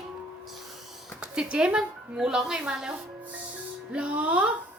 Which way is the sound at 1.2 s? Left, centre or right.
Centre.